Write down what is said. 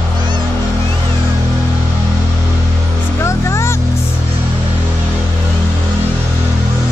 Let's go, Ducks!